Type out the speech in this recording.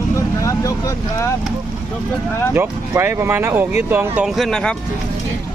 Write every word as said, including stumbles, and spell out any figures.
ขึ้นครับยกขึ้นครับยกขึ้นครับ ยกไว้ประมาณหน้าอกยืดตรงตรงขึ้นนะครับ